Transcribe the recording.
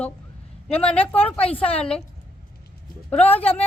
ને મને કોણ પૈસા આલે? રોજ અમે.